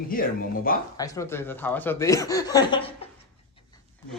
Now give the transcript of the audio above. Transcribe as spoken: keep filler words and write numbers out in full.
Here, Momo ba. Hij is nog het hawa.